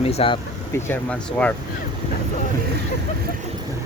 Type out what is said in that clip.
Kami sa Fisherman's Wharf.